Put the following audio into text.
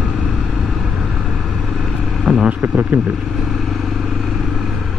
Ah não, acho que é por aqui mesmo.